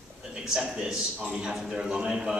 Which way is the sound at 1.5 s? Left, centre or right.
Centre.